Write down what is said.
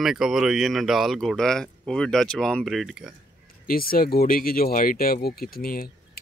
में कवर हुई है। नडाल घोड़ा है, वो भी डच वाम ब्रीड का है। इस घोड़े की जो हाइट है वो कितनी है?